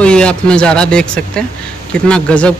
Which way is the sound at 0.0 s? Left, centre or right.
Centre.